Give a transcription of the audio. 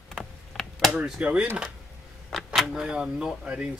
Batteries go in, and they are not adding